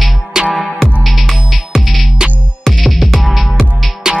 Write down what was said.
(no speech)